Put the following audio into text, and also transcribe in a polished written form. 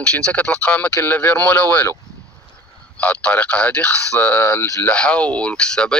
كتمشي انت كتلقى ما كاين لا virement لا والو. هاد الطريقة هذه خص الفلاحة والكسابه.